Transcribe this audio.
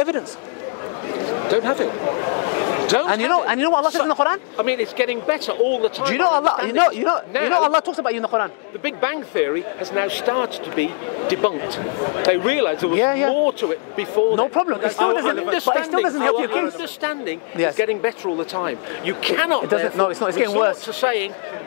Evidence. Don't have it. And you know what Allah says in the Quran? I mean, it's getting better all the time. Do you know Allah? You know Allah talks about you in the Quran. The Big Bang Theory has now started to be debunked. They realised there was more to it before. No problem. It still doesn't. But it still doesn't help your case. Understanding is getting better all the time. You cannot. No, it's not. It's getting worse. To saying.